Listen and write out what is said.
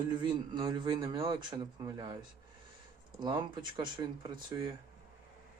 Нульовий номінал, якщо я не помиляюсь. Лампочка, що він працює.